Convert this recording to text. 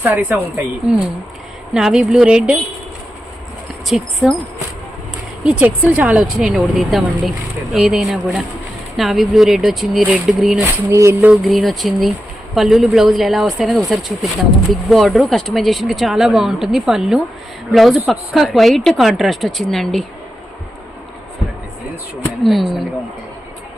సారీస్ ఉంటాయి. Navy blue red checks. ఈ checks చాలా వచ్చినాయండి, ఒకటి తీద్దామండి ఏదైనా కూడా. Navy blue red వచ్చింది, రెడ్ గ్రీన్ వచ్చింది, ఎల్లో గ్రీన్ వచ్చింది. పళ్ళులు బ్లౌజులు ఎలా వస్తాయనేది ఒకసారి చూపిద్దాము. బిగ్ బార్డర్, కస్టమైజేషన్కి చాలా బాగుంటుంది. పళ్ళు, బ్లౌజ్ పక్కా క్వైట్ కాంట్రాస్ట్ వచ్చిందండి. డిజైన్స్ చూడండి, ఎంత excellent గా ఉంటాయి.